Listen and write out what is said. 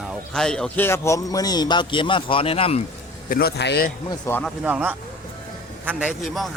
โอเคโอเคครับผมมื้อนี้บ่าวเกียมมาขอแนะนำเป็นรถไถมือสองเนาะพี่น้องเนาะ ท่านใดที่มอง